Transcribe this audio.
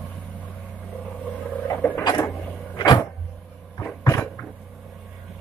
(no speech)